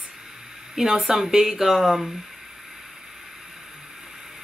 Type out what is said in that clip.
You know, some big